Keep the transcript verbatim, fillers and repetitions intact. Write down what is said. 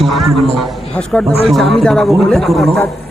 ভাস্করদা বলছে আমি দাঁড়াবো বলে, অর্থাৎ।